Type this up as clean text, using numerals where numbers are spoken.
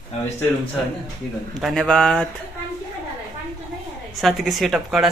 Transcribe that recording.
अब यस्तै रुम छ होइन, के गर्नु। धन्यवाद। साथीको सेटअप कडा।